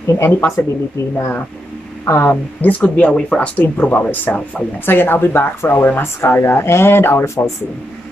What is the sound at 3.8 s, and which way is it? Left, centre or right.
Speech, left.